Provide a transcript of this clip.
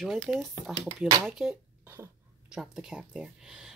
Enjoy this. I hope you like it. Drop the cap there.